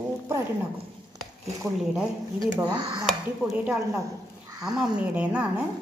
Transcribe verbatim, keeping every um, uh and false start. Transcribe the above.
സൂപ്പറായിട്ട് ഉണ്ടാക്കും. ഈ കൊള്ളിയുടെ ഈ വിഭവം അടിപൊളിയായിട്ട് ആളുണ്ടാക്കും. ആ മമ്മിയുടെ നിന്നാണ്.